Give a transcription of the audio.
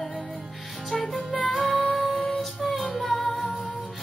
Strike the match, play loud.